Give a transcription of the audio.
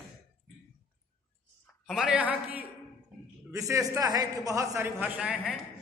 हमारे यहाँ की विशेषता है कि बहुत सारी भाषाएं हैं।